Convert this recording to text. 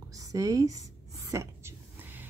6, 7.